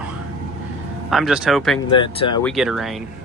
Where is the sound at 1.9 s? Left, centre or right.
Centre.